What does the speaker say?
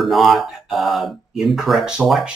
Not incorrect selection.